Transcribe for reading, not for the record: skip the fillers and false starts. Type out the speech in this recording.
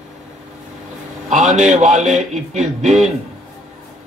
आने वाले 21 दिन।